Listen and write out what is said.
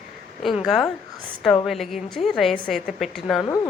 ఇంకా స్టవ్ వెలిగించి రైస్ అయితే పెట్టినాను.